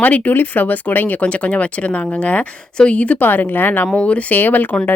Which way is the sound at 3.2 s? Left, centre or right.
Left.